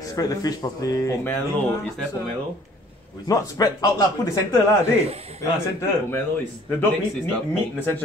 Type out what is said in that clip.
Spread the fish properly. Pomelo. Is there pomelo? Not spread out lah. Put the center lah, dey. Ah, center. Pomelo is The dog need meat in the center.